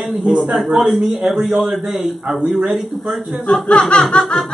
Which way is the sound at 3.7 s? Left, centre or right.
Left.